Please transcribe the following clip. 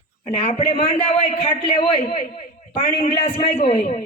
અને આપણે માંદા હોય, ખાટલે હોય, પાણીનો ગ્લાસ માંગ્યો હોય.